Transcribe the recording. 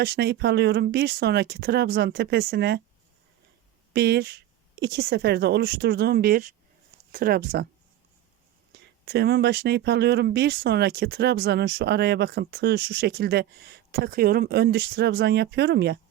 Başına ip alıyorum. Bir sonraki trabzan tepesine bir, iki seferde oluşturduğum bir trabzan. Tığımın başına ip alıyorum. Bir sonraki trabzanın şu araya bakın, tığı şu şekilde takıyorum. Ön düş trabzan yapıyorum ya.